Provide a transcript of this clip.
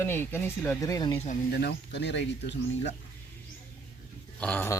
Kani sila dire na ni sa Mindanao, kani ray dito sa Manila. Ah.